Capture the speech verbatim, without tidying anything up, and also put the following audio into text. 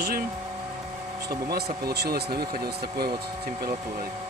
Режим, чтобы масло получилось на выходе вот с такой вот температурой.